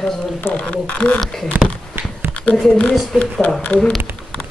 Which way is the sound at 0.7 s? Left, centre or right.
Left.